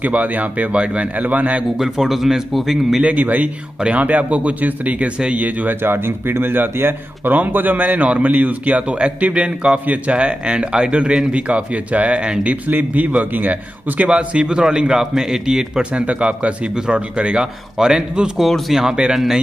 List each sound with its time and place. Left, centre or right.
0.0 s speech: right
1.8 s a man's voice: centre
3.0 s speech: right
5.8 s speech: right
12.6 s a man's voice: right; by 15.8 s centre
15.8 s a man's voice: right
18.4 s a man's voice: centre